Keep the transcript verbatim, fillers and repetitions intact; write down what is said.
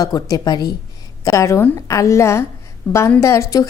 করতে পারি, কারণ আল্লাহ বান্দার চোখে।